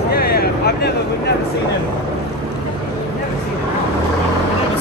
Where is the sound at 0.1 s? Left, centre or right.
Left.